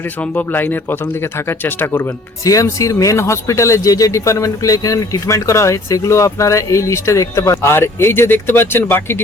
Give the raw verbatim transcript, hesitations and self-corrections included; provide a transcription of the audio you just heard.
সম্ভব লাইনের প্রথম দিকে থাকার চেষ্টা করবেন। সিএমসির মেন হসপিটালে যে যে ডিপার্টমেন্টগুলো এখানে ট্রিটমেন্ট করা হয়, সেগুলো আপনারা এই লিস্টে দেখতে পাচ্ছেন। আর এই যে দেখতে পাচ্ছেন বাকি।